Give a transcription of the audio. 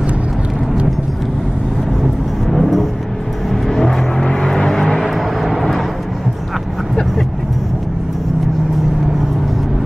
(no speech)